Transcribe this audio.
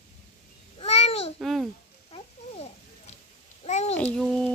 Mommy. Mommy. आयु।